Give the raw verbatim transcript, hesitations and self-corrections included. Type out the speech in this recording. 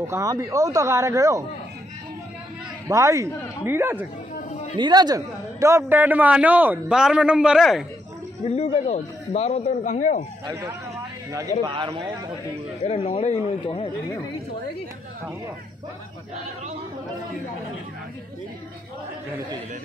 कहाँ भी ओ तो गा गयो भाई। नीरज नीरज टॉप टेन मानो बारहवें नंबर है बिल्लू के तो बारह तो कहाँ गयो? बारहवां बहुत दूर है। अरे लौड़े ही नहीं तो है। कहाँ?